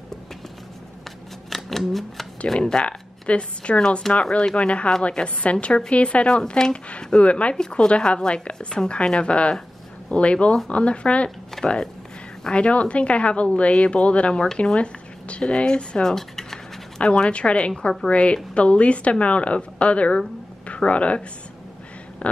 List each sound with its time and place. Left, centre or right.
1.5 s a sound: centre
2.4 s a woman's voice: centre
17.0 s a woman's voice: centre
22.2 s speech: left